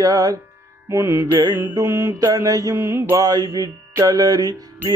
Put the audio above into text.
முன் வேண்டும் தனையும் வாய்விட்டலறி.